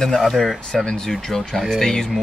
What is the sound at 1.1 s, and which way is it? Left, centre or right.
Speech, centre.